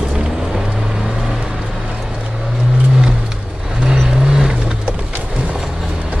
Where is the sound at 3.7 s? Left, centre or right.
Centre.